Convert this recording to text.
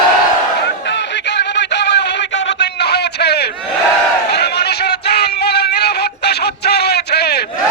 ট্রাফিকের ভূমিকা অবতীর্ণ হয়েছে। তারা মানুষের জানমালের নিরাপত্তা সোচ্চার হয়েছে।